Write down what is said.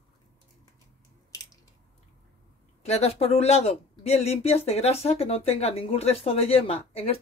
Claras por un lado, bien limpias de grasa, que no tenga ningún resto de yema.